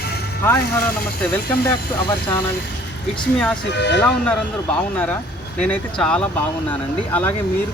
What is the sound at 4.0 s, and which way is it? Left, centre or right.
Speech, centre.